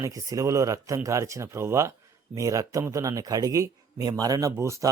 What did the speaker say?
సిలువలో రక్తం కార్చిన ప్రభువా, మీ రక్తముతో నన్ను కడిగి మీ మరణ.